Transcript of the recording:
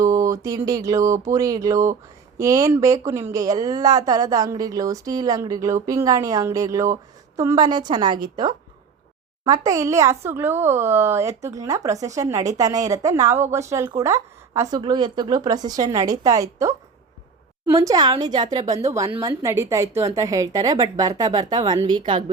ತಿಂಡಿಗಳು, ಪೂರಿಗಳು, ಏನು ಬೇಕು ನಿಮಗೆ ಎಲ್ಲ ಥರದ ಅಂಗಡಿಗಳು, ಸ್ಟೀಲ್ ಅಂಗಡಿಗಳು, ಪಿಂಗಾಣಿ ಅಂಗಡಿಗಳು ತುಂಬಾ ಚೆನ್ನಾಗಿತ್ತು. ಮತ್ತು ಇಲ್ಲಿ ಹಸುಗಳು ಎತ್ತುಗಳನ್ನ ಪ್ರೊಸೆಷನ್ ನಡೀತಾನೆ ಇರುತ್ತೆ. ನಾವು ಹೋಗೋಷ್ಟ್ರಲ್ಲಿ ಕೂಡ ಹಸುಗಳು ಎತ್ತುಗಳು ಪ್ರೊಸೆಷನ್ ನಡೀತಾ ಇತ್ತು. ಮುಂಚೆ ಆವಣಿ ಜಾತ್ರೆ ಬಂದು 1 ಮಂತ್ ನಡೀತಾ ಇತ್ತು ಅಂತ ಹೇಳ್ತಾರೆ. ಬಟ್ ಬರ್ತಾ ಬರ್ತಾ 1 ವೀಕ್.